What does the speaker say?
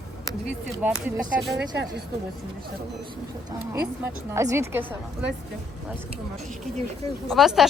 220 така велика і 180. 180, ага. І смачна. А звідки саме? Леське. У вас теж.